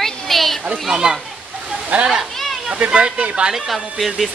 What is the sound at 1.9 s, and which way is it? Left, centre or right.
Speech, right.